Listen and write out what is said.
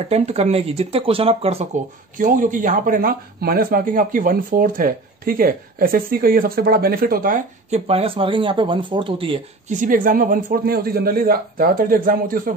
Attempt करने की, जितने क्वेश्चन आप कर सको। क्यों? क्योंकि यहाँ पर है ना माइनस मार्किंग आपकी 1/4 है, ठीक है। एसएससी का ये सबसे बड़ा बेनिफिट होता है कि माइनस मार्किंग यहाँ पे 1/4 होती है। किसी भी एग्जाम में 1/4 नहीं होती जनरली, ज्यादातर जो एग्जाम होती है उसमें।